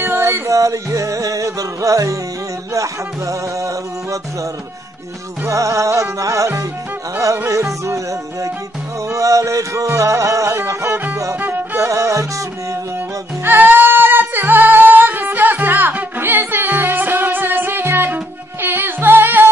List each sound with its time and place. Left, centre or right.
0.0 s music: right
0.5 s music: right
11.3 s music: right
11.7 s music: right
13.4 s singing: right